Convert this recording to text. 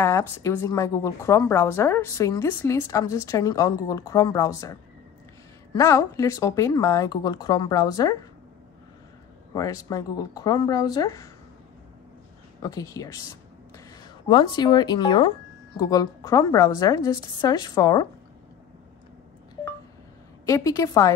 Apps using my Google Chrome browser. So in this list, I'm just turning on Google Chrome browser. Now let's open my Google Chrome browser. Where's my Google Chrome browser? Okay, here's. Once you are in your Google Chrome browser, just search for APK file.